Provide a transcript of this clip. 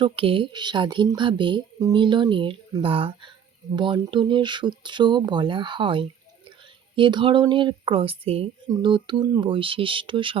কে স্বাধীনভাবে মিলনের বা বণ্টনের সূত্র বলা হয়। এ ধরনের ক্রসে নতুন বৈশিষ্ট্য।